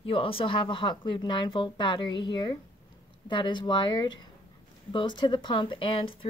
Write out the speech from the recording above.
You also have a hot glued 9-volt battery here that is wired both to the pump and through.